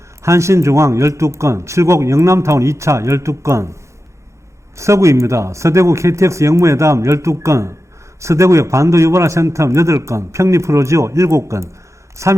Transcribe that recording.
한신중앙 12건, 칠곡 영남타운 2차 12건. 서구입니다. 서대구 KTX 영무회담 12건, 서대구역 반도 유보라 센텀 8건, 평리프로지오 7건,